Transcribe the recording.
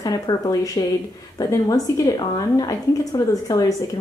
Kind of purpley shade, but then once you get it on, I think it's one of those colors that can